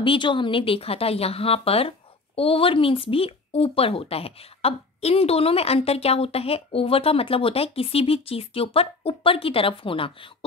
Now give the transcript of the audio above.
अभी जो हमने देखा था यहाँ पर ओवर मीन्स भी ऊपर होता है। अब इन दोनों में अंतर क्या होता है? ओवर का मतलब होता है किसी भी चीज़ के ऊपर ऊपर की तरफ होना।